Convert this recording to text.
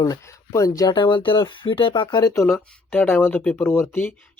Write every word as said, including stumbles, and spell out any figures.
नाही. पण ज्या टायमाला त्याला व्ही टाईप आकार येतो ना, त्या टायमाला तो पेपरवरती.